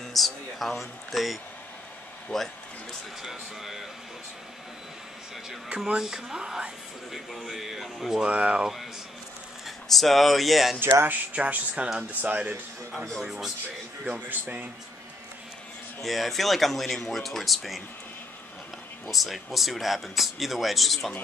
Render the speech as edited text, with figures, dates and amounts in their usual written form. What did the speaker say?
Holland, they... What? Come on, come on. Wow. So, yeah, and Josh is kind of undecided on who he wants. Going for Spain? Yeah, I feel like I'm leaning more towards Spain. I don't know. We'll see. We'll see what happens. Either way, it's just fun to